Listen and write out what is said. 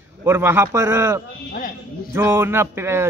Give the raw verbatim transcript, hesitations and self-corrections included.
और वहाँ पर जो न।